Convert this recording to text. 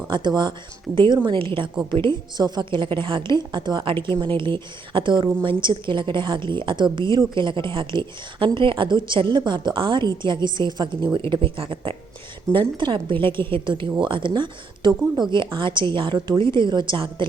ಅಥವಾ ದೇವ್ರ ಮನೇಲಿ ಇಡೋಕೆ ಹೋಗಬೇಡಿ. ಸೋಫಾ ಕೆಳಗಡೆ ಆಗಲಿ ಅಥವಾ ಅಡುಗೆ ಮನೇಲಿ ಅಥವಾ ರೂಮ್ ಮಂಚದ ಕೆಳಗಡೆ ಆಗಲಿ ಅಥವಾ ಬೀರು ಕೆಳಗಡೆ ಆಗಲಿ, ಅಂದರೆ ಅದು ಚೆಲ್ಲಬಾರ್ದು, ಆ ರೀತಿಯಾಗಿ ಸೇಫಾಗಿ ನೀವು ಇಡಬೇಕಾಗತ್ತೆ. ನಂತರ ಬೆಳಗ್ಗೆ ಎದ್ದು ನೀವು ಅದನ್ನು ತೊಗೊಂಡೋಗಿ ಆಚೆ ಯಾರು ತುಳಿದೇ ಇರೋ ಜಾಗದಲ್ಲಿ.